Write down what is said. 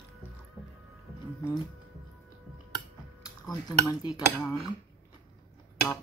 Konting mantika lang.